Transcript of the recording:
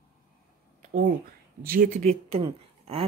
Ол жеті беттің.